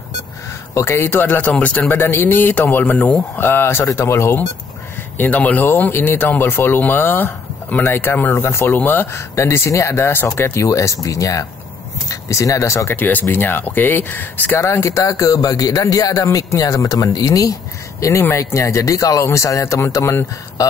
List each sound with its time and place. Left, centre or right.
0.7 s speech: left
1.5 s speech: left
2.0 s speech: left
3.3 s speech: left
3.8 s speech: left
5.1 s speech: left
5.7 s speech: left
9.3 s speech: left
12.9 s speech: left
14.6 s speech: left
18.3 s speech: left
19.2 s speech: left